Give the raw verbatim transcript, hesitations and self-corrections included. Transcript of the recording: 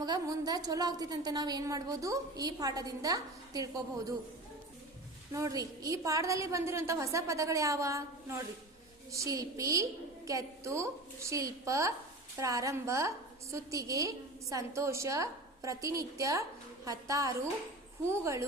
ಮುಂದೆ ಚಲೋ ಆಗ್ತೈತಂತ ನಾವು ಏನು ಮಾಡ್ಬೋದು, ಈ ಪಾಠದಿಂದ ತಿಳ್ಕೊಬಹುದು. ನೋಡ್ರಿ, ಈ ಪಾಠದಲ್ಲಿ ಬಂದಿರುವಂಥ ಹೊಸ ಪದಗಳು ಯಾವ ನೋಡ್ರಿ. ಶಿಲ್ಪಿ, ಕೆತ್ತು, ಶಿಲ್ಪ, ಪ್ರಾರಂಭ, ಸುತ್ತಿಗೆ, ಸಂತೋಷ, ಪ್ರತಿನಿತ್ಯ, ಹತ್ತಾರು, ಹೂಗಳು.